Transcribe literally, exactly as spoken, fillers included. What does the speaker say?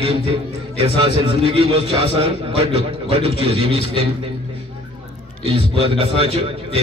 इंसान सद जिंदगी मज आसान गोडनुक गोडनुक चीज यम विज तम ییٚلہِ پٲدٕ گژھان چھِ۔